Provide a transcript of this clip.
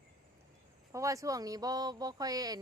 เพราะว่าช่วงนี้บ่ค่อย